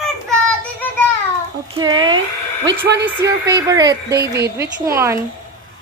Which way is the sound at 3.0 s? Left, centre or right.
Centre.